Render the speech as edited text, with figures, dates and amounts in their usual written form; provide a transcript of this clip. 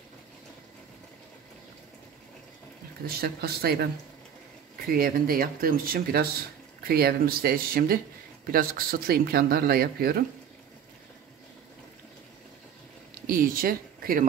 Arkadaşlar pastayı ben köy evinde yaptığım için biraz köy evimizde şimdi biraz kısıtlı imkanlarla yapıyorum. İyice krema.